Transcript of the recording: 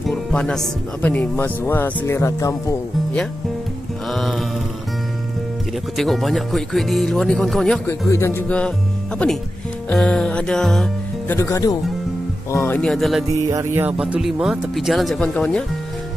Panas apa ni, Mazwa Selera Kampung ya. Jadi aku tengok banyak kuih-kuih di luar ni kawan-kawan ya, kuih-kuih dan juga apa ni? Ada gado-gado. Ini adalah di area Batu Lima, tepi jalan saya kawan-kawannya.